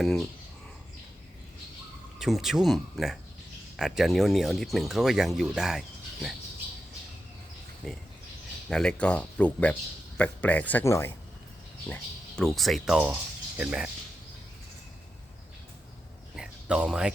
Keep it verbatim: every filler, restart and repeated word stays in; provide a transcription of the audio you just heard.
มัน ชุ่มๆนะ อาจจะเหนียวเหนียวๆนิดหนึ่งเขาก็ยังอยู่ได้นะ นี่ นาเล็กก็ปลูกแบบแปลกๆสักหน่อย นะปลูกใส่ตอเห็นไหมฮะ เนี่ยตอไม้